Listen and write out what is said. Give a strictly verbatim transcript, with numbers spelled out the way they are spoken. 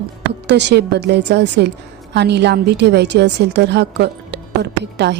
फक्त शेप बदलायचा असेल आणि लांबी ठेवायची असेल तर हा कट परफेक्ट आहे.